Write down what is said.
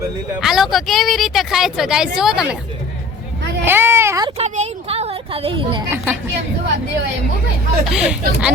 આ લોકો કેવી રીતે ખાય છે ગાઈસ, જો તમે. એ હરખા બેહીને ખાઓ, હરખા બેહીને.